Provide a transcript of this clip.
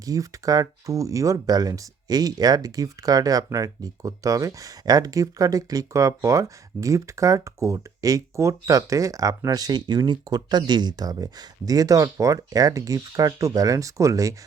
Gift card to your balance, এই add gift কার্ডে আপনার ক্লিক করতে হবে। অ্যাড গিফট কার্ডে ক্লিক করার পর gift card code, এই কোডটাতে আপনার সেই ইউনিক কোডটা দিয়ে দিতে হবে। দিয়ে দেওয়ার পর add gift card to balance করলেই